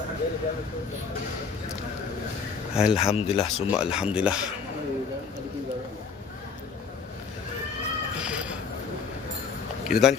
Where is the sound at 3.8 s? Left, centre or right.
Centre.